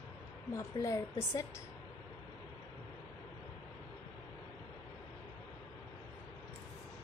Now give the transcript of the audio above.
Mappila Ezhuppu set.